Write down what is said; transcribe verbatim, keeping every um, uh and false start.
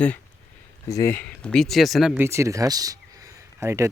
যে বিচি আছে না, বিচির ঘাস, আর এটা।